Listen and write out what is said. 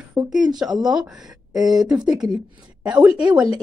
Okay، ان شاء الله. تفتكري أقول إيه ولا.